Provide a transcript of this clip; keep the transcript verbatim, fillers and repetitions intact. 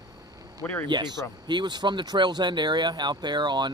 Yes. What area was he from? He was from the Trails End area out there on.